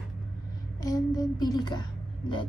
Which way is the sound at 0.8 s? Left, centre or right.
Centre.